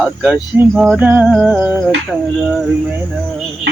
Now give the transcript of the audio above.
আকাশ ভরা তারার মেলা।